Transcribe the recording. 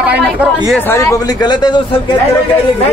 ये सारी पब्लिक गलत है तो सब कहते रहो।